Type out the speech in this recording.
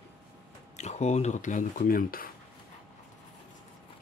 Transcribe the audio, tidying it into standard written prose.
Холдер для документов.